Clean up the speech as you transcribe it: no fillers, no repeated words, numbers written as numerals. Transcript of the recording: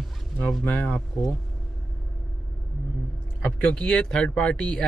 अब मैं आपको, अब क्योंकि ये थर्ड पार्टी।